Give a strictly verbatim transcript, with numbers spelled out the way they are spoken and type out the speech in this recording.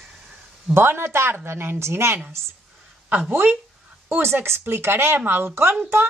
Bona tarda, nens i nenes. Avui us explicarem el conte.